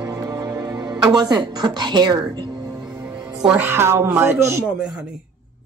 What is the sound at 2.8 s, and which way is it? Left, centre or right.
Music, centre.